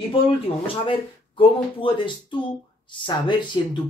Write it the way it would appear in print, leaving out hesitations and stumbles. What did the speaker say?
Y por último, vamos a ver cómo puedes tú saber si en tu